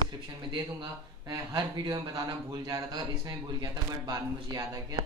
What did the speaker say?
Description में दे दूंगा। मैं हर वीडियो में बताना भूल जा रहा था और इसमें भी भूल गया था, बट बाद में मुझे याद आ गया।